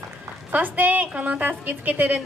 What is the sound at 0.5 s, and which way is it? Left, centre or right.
A woman's voice, right.